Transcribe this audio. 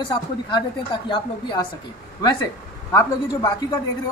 आपको दिखा देते हैं ताकि आप लोग भी आ सके। वैसे आप लोग ये जो बाकी का देख रहे हो।